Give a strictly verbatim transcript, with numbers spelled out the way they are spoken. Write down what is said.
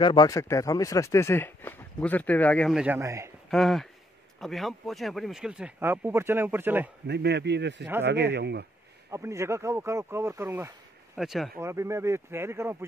घर भाग सकता है। तो हम इस रास्ते से गुजरते हुए आगे हमने जाना है। हाँ हाँ अभी हम पहुँचे हैं बड़ी मुश्किल से। आप ऊपर चलें, ऊपर चलें। नहीं, मैं अभी इधर से आगे जाऊंगा, अपनी जगह का वो कवर करूंगा। अच्छा। और अभी मैं अभी तैयारी कर रहा हूँ।